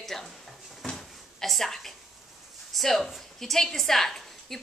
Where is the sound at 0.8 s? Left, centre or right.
Centre.